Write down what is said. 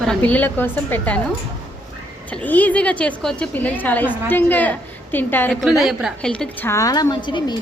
మా పిల్లల కోసం పెట్టాను. చాలా ఈజీగా చేసుకోవచ్చు, పిల్లలు చాలా ఇష్టంగా తింటారు. హెల్త్కి చాలా మంచిది.